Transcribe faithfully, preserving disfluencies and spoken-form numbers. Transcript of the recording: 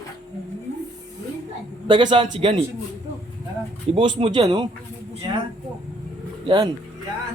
Taga saan si Gani? Ibuhos mo dyan, oh. Yan. Yan. Yan.